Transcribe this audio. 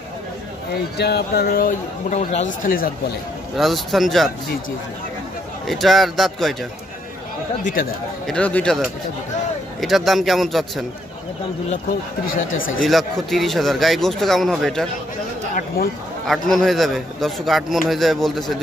এইটা আপনার ওই মোটামুটি রাজস্থানি জাত বলে। রাজস্থান জাত। জি জি জি। এটার দাঁত কয়টা? এটা দুইটা দাঁত। এটারও দুইটা দাঁত। এটা দুইটা দাঁত। এটার দাম কেমন চাচ্ছেন? এটার দাম 2,30,000 টাকা চাইছি। 2,30,000। গায়ে গোস্ত কেমন হবে এটার? 8 মণ। 8 মণ হয়ে যাবে। দর্শক, 8 মণ হয়ে যাবে বলতেছে।